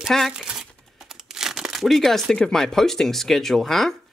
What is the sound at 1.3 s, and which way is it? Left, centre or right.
Crumpling, centre.